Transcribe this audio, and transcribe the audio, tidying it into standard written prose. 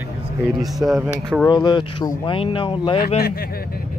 87 Corolla Trueno 11.